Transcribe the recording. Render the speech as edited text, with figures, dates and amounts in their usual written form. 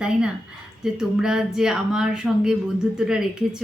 তাই না? যে তোমরা যে আমার সঙ্গে বন্ধুত্বটা রেখেছো।